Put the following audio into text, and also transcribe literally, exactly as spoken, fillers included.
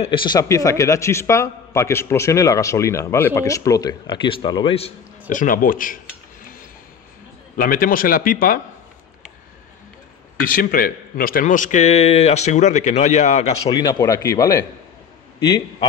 Es esa pieza que da chispa para que explosione la gasolina, ¿vale? Para que explote. Aquí está, ¿lo veis? Es una Bosch. La metemos en la pipa y siempre nos tenemos que asegurar de que no haya gasolina por aquí, ¿vale? Y